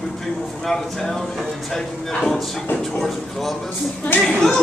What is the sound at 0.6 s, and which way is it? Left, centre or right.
Speech, centre.